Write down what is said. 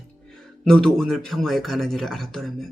너도 오늘 평화의 가난이를 알았더라면.